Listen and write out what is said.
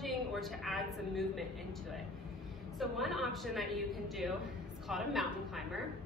Or to add some movement into it. So one option that you can do is called a mountain climber.